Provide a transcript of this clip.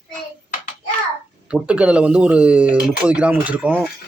பொட்டுக்கடலை வந்து ஒரு 30 கிராம் வச்சுருக்கோம்.